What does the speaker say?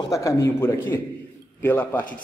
Cortar caminho por aqui, pela parte de